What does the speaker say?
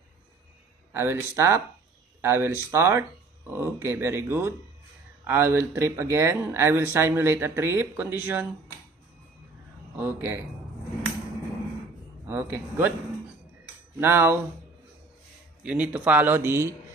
I will stop. I will start. Okay, very good. I will trip again. I will simulate a trip condition. Okay. Okay, good. Now, you need to follow the